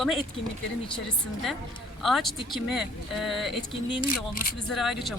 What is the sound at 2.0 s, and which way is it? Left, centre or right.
Speech, centre.